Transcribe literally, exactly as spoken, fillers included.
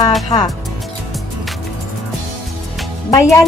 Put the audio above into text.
ค่ะ ใบหญ้า